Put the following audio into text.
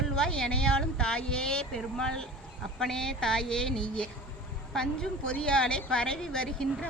அருள்வாய் எனையாளும் தாயே பெருமாள் அப்பனே தாயே நீயே. பஞ்சும் பொதியாலே பரவி வருகின்ற.